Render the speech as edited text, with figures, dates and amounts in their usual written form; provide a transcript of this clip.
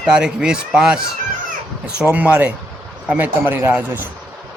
તારીખ 20/5 સોમવારે અમે તમારી રાહ જોઈશું.